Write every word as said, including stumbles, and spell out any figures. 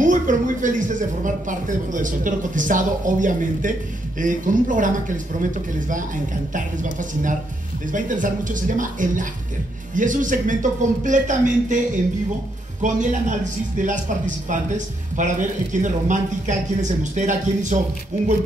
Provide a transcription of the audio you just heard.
Muy, pero muy felices de formar parte de, bueno, de Soltero Cotizado, obviamente, eh, con un programa que les prometo que les va a encantar, les va a fascinar, les va a interesar mucho. Se llama El After y es un segmento completamente en vivo con el análisis de las participantes para ver eh, quién es romántica, quién es embustera, quién hizo un buen